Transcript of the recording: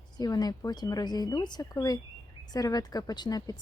Всі вони потім розійдуться, коли серветка почне.